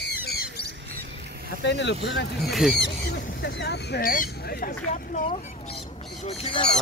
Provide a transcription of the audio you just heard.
HP ini lho, Bro, nanti. Oke. Iki wis dicas kabeh. Tak siapno.